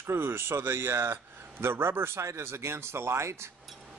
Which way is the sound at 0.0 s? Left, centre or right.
Right.